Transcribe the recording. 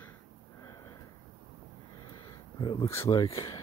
It looks like.